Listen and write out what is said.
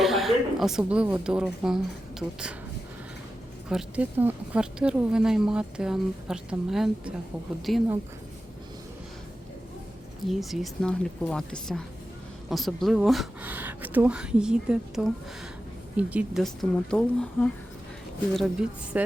Особливо дорого тут квартиру винаймати, апартаменти або будинок. І, звісно, лікуватися. Особливо, хто їде, то йдіть до стоматолога і зробіть все.